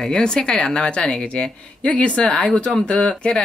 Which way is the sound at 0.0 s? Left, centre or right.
Centre.